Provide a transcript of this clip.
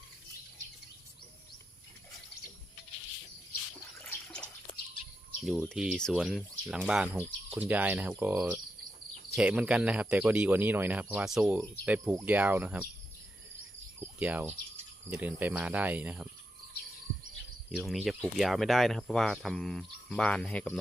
อยู่ที่สวนหลังบ้านของคุณยายนะครับ ก็ แฉะเหมือนกันนะครับ แต่ก็ดีกว่านี้หน่อยนะครับ เพราะว่าโซ่ได้ผูกยาวนะครับ ผูกยาว จะเดินไปมาได้นะครับ อยู่ตรงนี้จะผูกยาวไม่ได้นะครับ เพราะว่าทำบ้านให้กับ